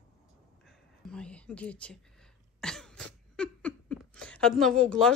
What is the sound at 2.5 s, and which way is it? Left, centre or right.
Cough, centre.